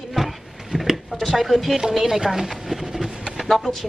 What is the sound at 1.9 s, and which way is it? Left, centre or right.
Speech, centre.